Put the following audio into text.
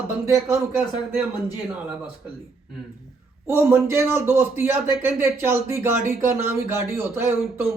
بندے کاہنوں کہہ سکدے آ، منجے نال آ بس کلی۔ اوہ منجے نال دوستی آ۔ تے کہندے چلدی گاڑی کا نام ہی گاڑی ہوتا ہے، ان توں۔